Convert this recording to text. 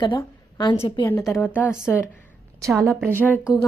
కదా అని చెప్పి అన్న తర్వాత, సార్ చాలా ప్రెషర్ ఎక్కువగా.